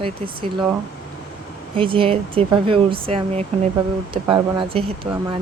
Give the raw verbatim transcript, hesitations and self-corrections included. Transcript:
চাইতেছিল। এই যে যেভাবে উঠছে আমি এখন এভাবে উঠতে পারবো না, যেহেতু আমার।